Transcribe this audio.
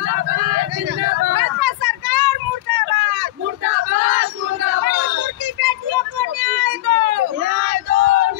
भाजपा सरकार मुर्दाबाद, मुर्दाबाद, मुर्दाबाद। मणिपुर की बेटियों को न्याय दो, न्याय दो।